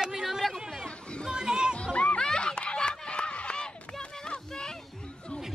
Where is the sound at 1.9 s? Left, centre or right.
Left.